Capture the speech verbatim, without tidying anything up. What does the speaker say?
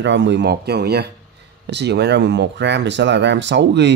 Android mười một nha mọi người nha. Nó sử dụng Android mười một, RAM thì sẽ là RAM sáu gi ga.